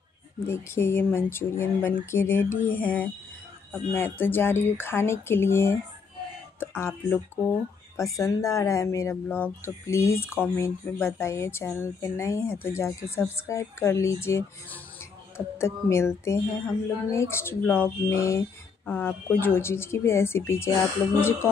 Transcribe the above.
देखिए ये मंचूरियन बन के रेडी है। अब मैं तो जा रही हूँ खाने के लिए। तो आप लोग को पसंद आ रहा है मेरा ब्लॉग तो प्लीज़ कमेंट में बताइए। चैनल पे नए हैं तो जाके सब्सक्राइब कर लीजिए। तब तक मिलते हैं हम लोग नेक्स्ट ब्लॉग में। आपको जो चीज़ की भी रेसिपी चाहिए आप लोग मुझे।